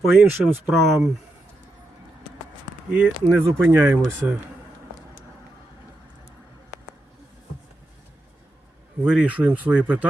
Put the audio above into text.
По іншим справам і не зупиняємося. Вирішуємо свої питання.